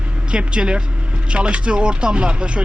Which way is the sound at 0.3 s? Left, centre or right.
Right.